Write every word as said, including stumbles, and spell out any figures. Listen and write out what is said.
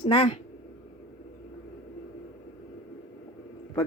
Na.